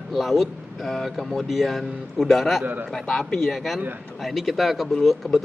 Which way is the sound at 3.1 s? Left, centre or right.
Centre.